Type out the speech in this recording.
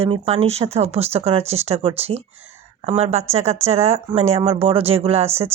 আমি পানির সাথে অভ্যস্ত করার চেষ্টা করছি। আমার বাচ্চা কাচ্চারা, মানে আমার বড় যেগুলো আছে।